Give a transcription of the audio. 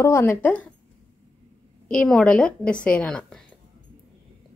വന്നിട്ട് ഈ മോഡൽ ഡിസൈനാണ്.